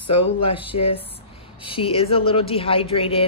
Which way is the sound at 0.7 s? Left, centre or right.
Left.